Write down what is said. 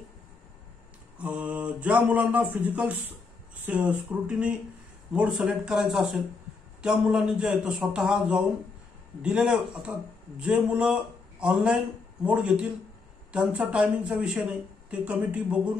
ज्या मुलांना physical scrutiny mode select करायचा असेल, त्या मुलांनी जे आहे तर स्वतः जाऊन दिलेल्या, आता जे मुलं ऑनलाईन मोड घेतील त्यांचा टायमिंगचा विषय नाही, ते कमिटी बघून.